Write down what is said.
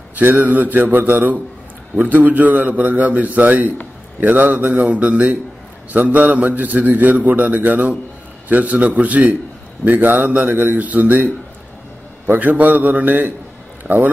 చర్యలను చేపడతారు. వృత్తి ఉద్యోగాల పరంగా మీ స్థాయి యథాతథంగా ఉంటుంది. సంతానం మంచి స్థితికి చేరుకోవడానికి గాను చేస్తున్న కృషి మీకు ఆనందాన్ని కలిగిస్తుంది. పక్షపాత ధోరణి.